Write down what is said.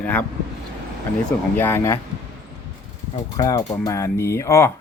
นะครับ อันนี้ส่วนของยางนะ คร่าวๆประมาณนี้อ้อ